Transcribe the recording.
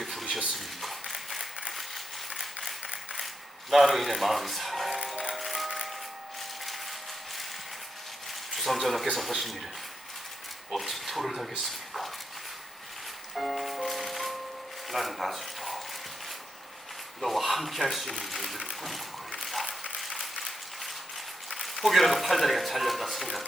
부르셨습니까? 나로 인해 마음이 상하였느냐? 주상전하께서 하신 일에 어찌 토를 달겠습니까? 나는 아직도 너와 함께할 수 있는 일들을 꿈꾸고 있다. 혹여라도 팔다리가 잘렸다 생각.